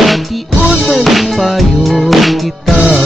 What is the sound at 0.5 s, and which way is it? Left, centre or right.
Music, right.